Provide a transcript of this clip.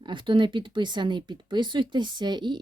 Хто не підписаний, підписуйтеся і.